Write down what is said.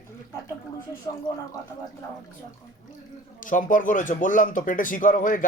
একটা পুরুষের সঙ্গে ওনার কথাবার্তা হচ্ছে এখন। সম্পর্ক রয়েছে, বললাম তো, পেটে শিকড় হয়ে।